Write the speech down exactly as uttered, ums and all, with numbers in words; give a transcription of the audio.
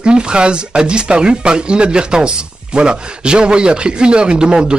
Une phrase a disparu par inadvertance. Voilà. J'ai envoyé après une heure une demande de.